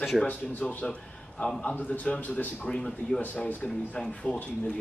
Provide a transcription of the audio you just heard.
Second question is also, under the terms of this agreement, the USA is going to be paying 40 million.